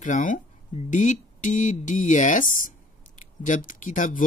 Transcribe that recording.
रहा हूं DTDS, जब की था।